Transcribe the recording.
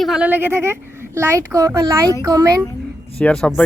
ভালো লেগে থাকে like, comment, share সবাই।